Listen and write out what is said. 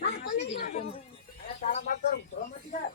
તારા બાપ તાર ઉતરો મતી.